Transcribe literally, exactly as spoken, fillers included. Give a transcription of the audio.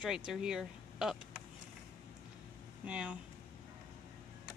Straight through here, up. Now.